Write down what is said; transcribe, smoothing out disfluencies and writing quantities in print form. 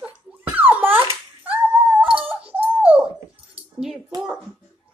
No, Mom. I want food. You need a fork?